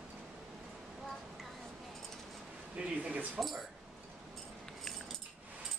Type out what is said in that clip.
Who do you think it's for?